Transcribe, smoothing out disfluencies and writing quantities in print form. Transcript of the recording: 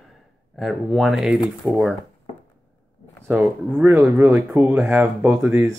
at 184. So really, really cool to have both of these.